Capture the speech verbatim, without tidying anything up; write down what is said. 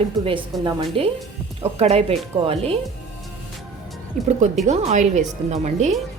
తాలింపు వేసుకుందామండి. ఒక కడాయి పెట్టుకోవాలి. ఇప్పుడు కొద్దిగా ఆయిల్ వేసుకుందామండి.